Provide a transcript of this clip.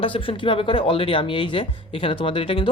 Contraception কীভাবে করে? Already আমি এই যে এখানে তোমাদের এটা কিন্তু।